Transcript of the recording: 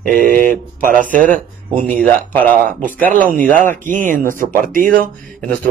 Para hacer unidad, para buscar la unidad aquí en nuestro partido, en nuestro